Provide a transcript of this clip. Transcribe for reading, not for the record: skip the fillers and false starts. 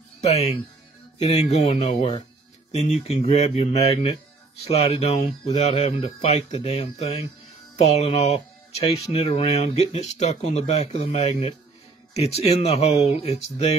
Bang. It ain't going nowhere. Then you can grab your magnet, slide it on without having to fight the damn thing, falling off, chasing it around, getting it stuck on the back of the magnet. It's in the hole. It's there.